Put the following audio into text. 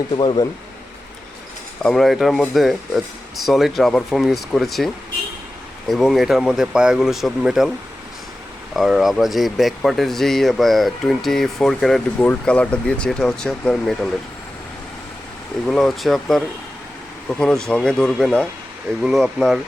নিতে পারবেন। আমরা এটার মধ্যে solid rubber foam use করেছি এবং এটার মধ্যে পায়াগুলো সব মেটাল। আর আমরা যেই ব্যাক পার্টের যেই 24 ক্যারেট গোল্ড কালারটা দিয়েছি, এটা হচ্ছে আপনার মেটালের। এগুলো হচ্ছে আপনার কখনো ঝঙে ধরবে না। এগুলো আপনার।